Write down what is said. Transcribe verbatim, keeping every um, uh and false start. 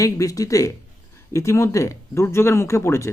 মেঘ বৃষ্টিতে ইতিমধ্যে দুর্যোগের মুখে পড়েছে।